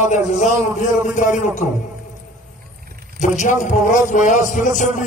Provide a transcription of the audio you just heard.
د عزیزانو ډېره بیداري وکړو. د جنګ په ورځ ویا سپینه څرمي.